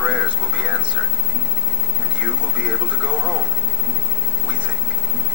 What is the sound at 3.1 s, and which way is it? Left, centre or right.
Speech, left.